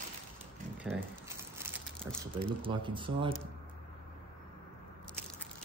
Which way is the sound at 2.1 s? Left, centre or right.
Centre.